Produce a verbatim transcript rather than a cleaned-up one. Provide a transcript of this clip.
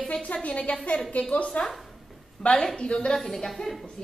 Fecha tiene que hacer qué cosa, ¿vale? Y dónde la tiene que hacer. Pues si